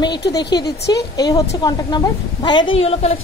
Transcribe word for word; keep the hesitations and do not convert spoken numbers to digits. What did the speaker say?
আমি একটু দেখিয়ে দিচ্ছি, এই হচ্ছে কন্ট্যাক্ট নাম্বার। ভাইয়াদের ইয়েলো কালেকশন।